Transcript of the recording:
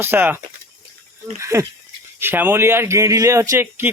অবস্থা? শ্যামলী আর গেঁড়িলে হচ্ছে কি।